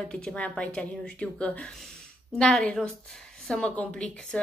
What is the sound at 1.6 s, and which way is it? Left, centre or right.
Speech, centre.